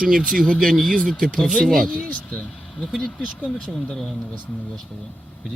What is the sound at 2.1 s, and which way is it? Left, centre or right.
Speech, left.